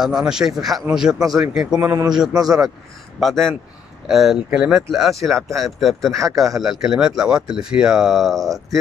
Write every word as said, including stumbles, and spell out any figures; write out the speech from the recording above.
لأنه أنا شايف الحق من وجهه نظري، يمكن يكون منه من وجهه نظرك. بعدين آه، الكلمات القاسية اللي عم بتنحكى هلا، الكلمات الأوقات اللي فيها كثير.